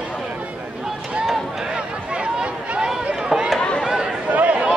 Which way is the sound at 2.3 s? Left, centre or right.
Right.